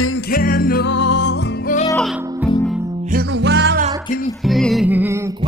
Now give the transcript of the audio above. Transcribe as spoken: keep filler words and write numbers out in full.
Candle. Oh, and while I can think.